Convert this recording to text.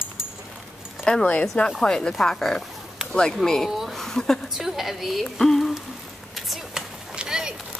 Emily is not quite the packer like me. No, too heavy. Too heavy.